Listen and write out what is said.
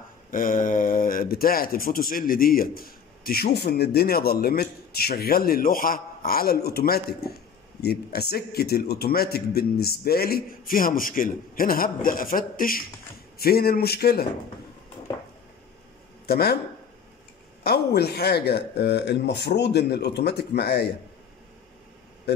بتاعه ال photocell ديت تشوف ان الدنيا ضلمت تشغل لي اللوحة على الاوتوماتيك. يبقى سكة الاوتوماتيك بالنسبة لي فيها مشكلة. هنا هبدا افتش فين المشكلة. تمام. أول حاجة المفروض ان الاوتوماتيك معايا.